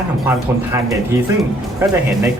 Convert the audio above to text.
ของความทนทานกันอีกทีซึ่งก็จะเห็นใน